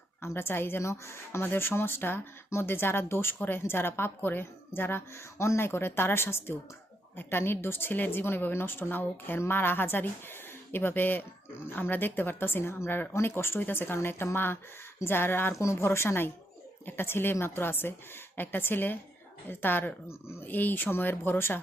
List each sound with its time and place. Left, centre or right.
0.2 s a woman's voice: left
15.5 s a woman's voice: left